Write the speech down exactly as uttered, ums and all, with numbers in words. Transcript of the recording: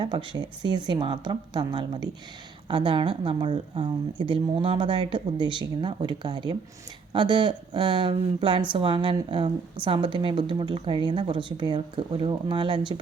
പക്ഷേ C C മാത്രം തന്നാൽ മതി. അതാണ് നമ്മൾ ഇതിൽ മൂന്നാമതായിട്ട് ഉദ്ദേശിക്കുന്ന ഒരു കാര്യം. അത് പ്ലാന്റ്സ് വാങ്ങാൻ സാമ്പത്തികമായി ബുദ്ധിമുട്ടിൽ കഴിയുന്ന കുറച്ച് പേർക്ക്, ഒരു നാലഞ്ച്.